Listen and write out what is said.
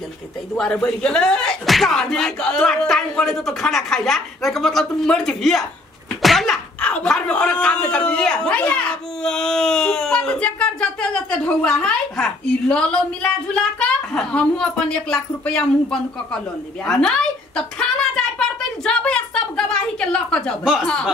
देलकै तै दुआरे बढ़ि गेलै। तोरा टाइम पड़े तो खाना खाइ ला, नहीं मतलब तुम मर जेबही। चल ना घर में कोनो काम नहीं करबी। भैया सुपत जकर जते जते ढौआ है ई ल लो मिला जुला क हमहू अपन 1 लाख रुपया मुंह बंद क क ल लेबे, नहीं त थाना जाय पड़तै, जबै आ सब गवाही के ल क जबै। बस।